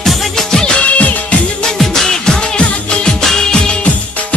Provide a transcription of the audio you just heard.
पवन चली तन मन में हाय आग लगी।